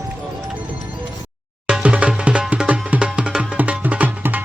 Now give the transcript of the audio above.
(no speech)